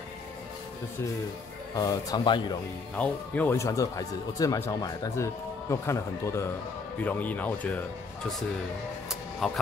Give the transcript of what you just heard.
就是长版羽绒衣。然后因为我很喜欢这个牌子，我之前蛮想买的，但是又看了很多的羽绒衣，然后我觉得就是好看。